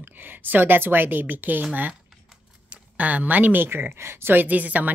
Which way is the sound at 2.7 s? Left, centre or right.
Right.